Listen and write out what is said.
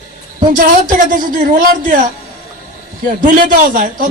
50,000 টাকাতে যদি রোলার দিয়া ডলে দেওয়া যায়।